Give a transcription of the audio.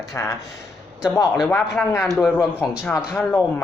นะคะ จะบอกเลยว่าพลังงานโดยรวมของชาวธาตุลม